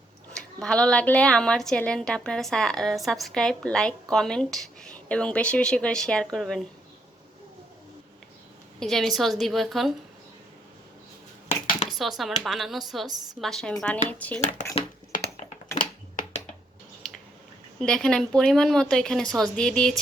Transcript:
ভালো লাগলে আমার চ্যানেলটা আপনারা subscribe, like, comment এবং বেশি বেশি করে শেয়ার করবেন। এই যে আমি সস দিব এখন। সস আমার বানানো সস, বাসায় আমি বানিয়েছি। দেখেন আমি পরিমাণ মতো এখানে সস দিয়ে দিয়েছি।